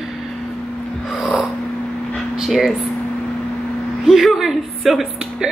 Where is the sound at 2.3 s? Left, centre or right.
Centre.